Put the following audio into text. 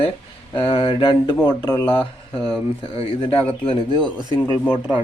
രണ്ട് മോട്ടറുള്ള ഇതിന്റെ അകത്ത് തന്നെ ഇത് സിംഗിൾ മോട്ടറാണ്.